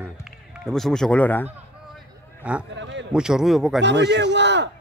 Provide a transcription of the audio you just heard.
Le puso mucho color, ¿ah? ¿Ah? Mucho ruido, pocas nueces.